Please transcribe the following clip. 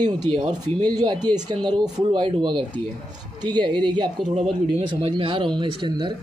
होती है, और फीमेल जो आती है इसके अंदर वो फुल वाइट हुआ करती है, ठीक है। ये देखिए आपको थोड़ा बहुत वीडियो में समझ में आ रहा होगा इसके अंदर।